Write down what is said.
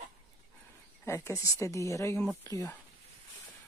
Herkes istediği yere yumurtluyor.